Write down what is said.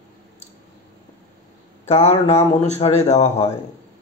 কার নাম অনুসারে দেওয়া হয়?